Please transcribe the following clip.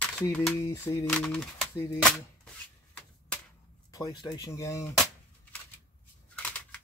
CD, CD, CD, PlayStation game.